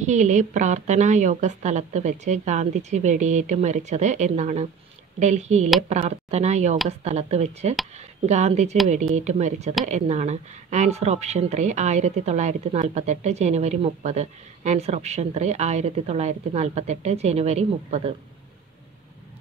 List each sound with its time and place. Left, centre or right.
0.0 s speech: right